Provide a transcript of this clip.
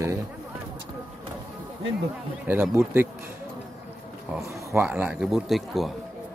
Đây là bút tích, họ họa lại cái bút tích của.